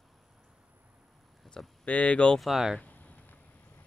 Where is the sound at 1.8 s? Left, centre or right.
Left.